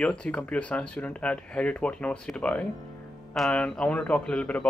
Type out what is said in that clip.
Year 3 computer science student at Heriot-Watt University, Dubai, and I want to talk a little bit about